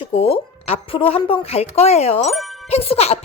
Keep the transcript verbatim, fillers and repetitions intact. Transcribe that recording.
주고 앞으로 한번 갈 거예요. 펭수가.